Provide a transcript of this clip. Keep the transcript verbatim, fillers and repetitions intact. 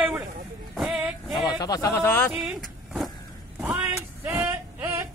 एक शाबाश, शाबाश, शाबाश, शाबाश। तीन पाँच छः एक।